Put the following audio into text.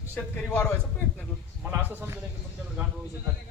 शेतकरी वाढवायचा प्रयत्न करतो. मला असं समजलं की तुमच्याकडे गांडूळ खत.